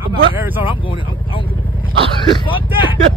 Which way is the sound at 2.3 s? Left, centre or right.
Centre.